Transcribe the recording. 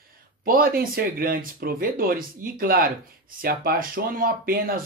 Podem ser grandes provedores e, claro, se apaixonam apenas.